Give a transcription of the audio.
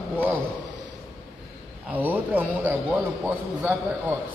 Bola. A outra mão da bola eu posso usar para, ó,